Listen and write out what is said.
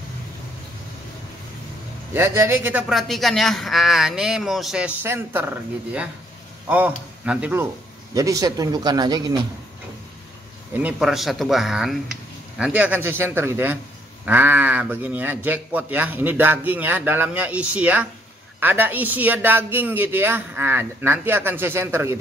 Ya, jadi kita perhatikan ya. Nah, ini mau saya center gitu ya. Oh, nanti dulu. Jadi saya tunjukkan aja gini. Ini per satu bahan. Nanti akan saya center gitu ya. Nah, begini ya, jackpot ya. Ini daging ya, dalamnya isi ya. Ada isi ya, daging gitu ya. Nah, nanti akan saya center gitu.